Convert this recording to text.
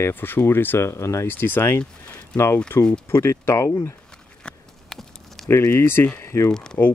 For sure is a nice design. Now to put it down, really easy. You